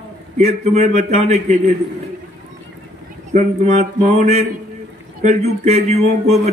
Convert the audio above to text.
ये तुम्हें बचाने के लिए दिखाया। संत महात्माओं ने कलयुग के जीवों को।